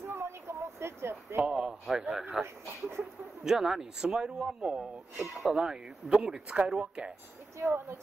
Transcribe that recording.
つの間にか持ってっちゃって。ああ、はいはいはい。じゃあ何、スマイルワンも何、どんぐり使えるわけ？一応。